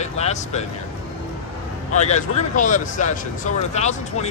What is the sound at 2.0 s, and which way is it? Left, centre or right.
Speech, left.